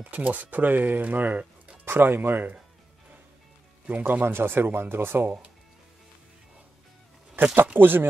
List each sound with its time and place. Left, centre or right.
0.1 s speech: right
3.9 s speech: right
7.5 s speech: right